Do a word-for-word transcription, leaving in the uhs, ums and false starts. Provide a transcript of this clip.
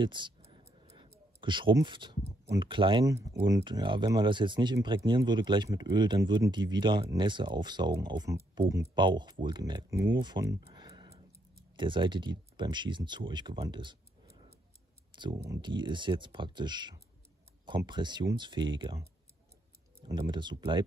Jetzt geschrumpft und klein, und ja, wenn man das jetzt nicht imprägnieren würde gleich mit Öl, dann würden die wieder Nässe aufsaugen auf dem Bogenbauch, wohlgemerkt, nur von der Seite, die beim Schießen zu euch gewandt ist. So, und die ist jetzt praktisch kompressionsfähiger. Und damit das so bleibt,